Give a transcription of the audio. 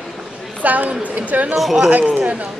Sound internal or external?